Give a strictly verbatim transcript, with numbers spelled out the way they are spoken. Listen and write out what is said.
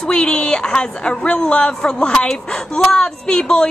Sweetie, has a real love for life, loves people.